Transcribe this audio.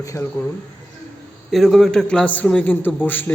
খেয়াল করুন, এরকম একটা ক্লাসরুমে কিন্তু বসলে।